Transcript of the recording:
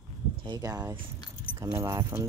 Hey guys, coming live from